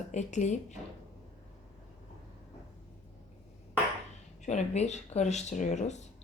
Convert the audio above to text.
Ekleyip şöyle bir karıştırıyoruz.